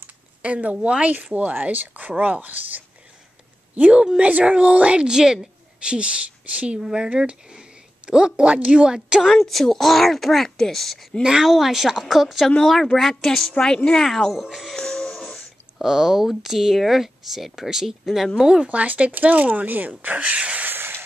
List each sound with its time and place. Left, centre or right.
0.4 s a woman's voice: right
6.8 s speech: centre
9.3 s speech: centre
11.2 s speech: centre
12.4 s a woman's voice: centre
14.0 s speech: centre
14.7 s music: centre
15.8 s speech: centre
18.6 s a woman's voice: right
20.6 s a sound: right